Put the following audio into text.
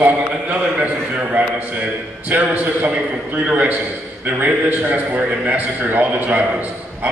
Another messenger arrived and said, "Terrorists are coming from three directions. They raided the transport and massacred all the drivers.